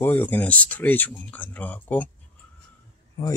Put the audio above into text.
여기는 스토리지 공간으로 하고.